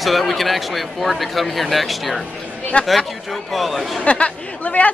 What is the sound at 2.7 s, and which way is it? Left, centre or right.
Speech, left.